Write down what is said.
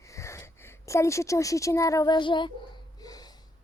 Chcieli się częściej na rowerze.